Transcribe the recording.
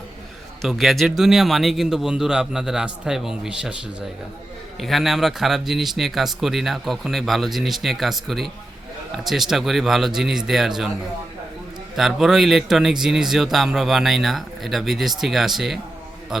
তো গ্যাজেট দুনিয়া মানেই কিন্তু বন্ধুরা আপনাদের আস্থা এবং বিশ্বাসের জায়গা। এখানে আমরা খারাপ জিনিস নিয়ে কাজ করি না, কখনোই ভালো জিনিস নিয়ে কাজ করি আর চেষ্টা করি ভালো জিনিস দেওয়ার জন্য। তারপরেও ইলেকট্রনিক জিনিস যেহেতু আমরা বানাই না, এটা বিদেশ থেকে আসে।